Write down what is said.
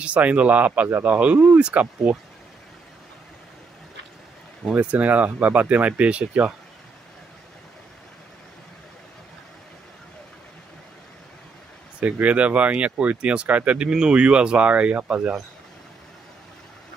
Saindo lá, rapaziada. Ó, escapou. Vamos ver se vai bater mais peixe aqui, ó. Segredo é varinha curtinha. Os caras até diminuiu as varas aí, rapaziada.